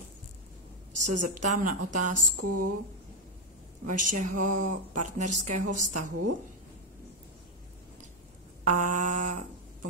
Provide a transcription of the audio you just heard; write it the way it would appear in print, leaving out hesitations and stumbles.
Se zeptám na otázku vašeho partnerského vztahu a